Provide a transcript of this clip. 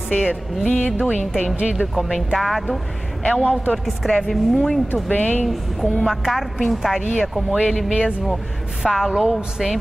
Ser lido, entendido e comentado. É um autor que escreve muito bem, com uma carpintaria, como ele mesmo falou sempre.